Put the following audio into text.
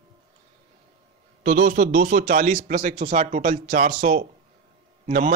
तो दोस्तों 240 plus 160 total 400 number.